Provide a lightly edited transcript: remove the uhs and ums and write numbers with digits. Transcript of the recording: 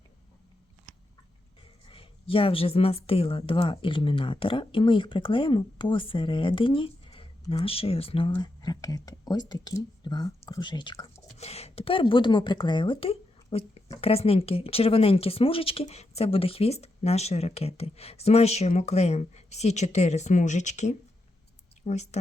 Я вже змастила два ілюмінатора, і ми їх приклеїмо посередині нашої основи ракети. Ось такі два кружечка. Тепер будемо приклеювати ось красненькі, червоненькі смужечки, це буде хвіст нашої ракети. Змащуємо клеєм всі чотири смужечки. Ось так.